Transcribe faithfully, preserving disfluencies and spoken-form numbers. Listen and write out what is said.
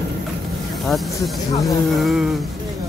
啊，这。